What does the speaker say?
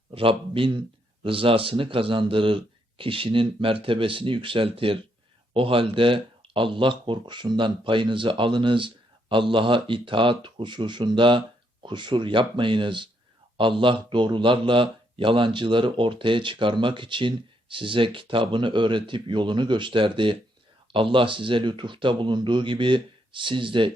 Rabbin rızasını kazandırır, kişinin mertebesini yükseltir. O halde Allah korkusundan payınızı alınız, Allah'a itaat hususunda kusur yapmayınız. Allah doğrularla yalancıları ortaya çıkarmak için size kitabını öğretip yolunu gösterdi. Allah size lütufta bulunduğu gibi siz de